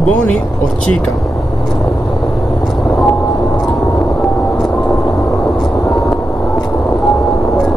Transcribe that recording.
Bonnie o Chica.